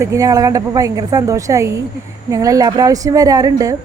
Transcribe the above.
ഞങ്ങളെ കണ്ടപ്പോൾ ഭയങ്കര സന്തോഷമായി. ഞങ്ങളെല്ലാ പ്രാവശ്യം വരാറുണ്ട്.